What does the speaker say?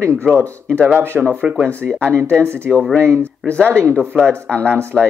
Droughts, interruption of frequency and intensity of rains, resulting into floods and landslides.